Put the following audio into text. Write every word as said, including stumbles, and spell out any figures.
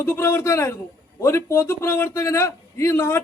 പൊതുപ്രവർത്തകനായിരുന്നു. ഒരു പൊതുപ്രവർത്തകന് ഈ നാട്ടിൽ.